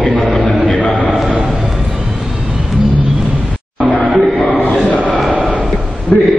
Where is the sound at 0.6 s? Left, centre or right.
Left.